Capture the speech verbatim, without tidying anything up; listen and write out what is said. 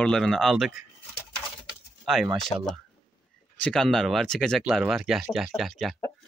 Yavrularını aldık. Ay maşallah. Çıkanlar var, çıkacaklar var. Gel gel gel gel.